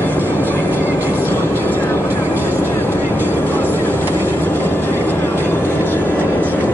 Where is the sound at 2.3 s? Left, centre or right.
Left.